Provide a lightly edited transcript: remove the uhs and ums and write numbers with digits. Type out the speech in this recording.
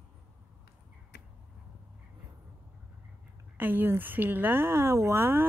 Ayun sila. Wow!